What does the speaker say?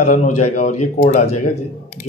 Run हो जाएगा और ये कोड आ जाएगा जो।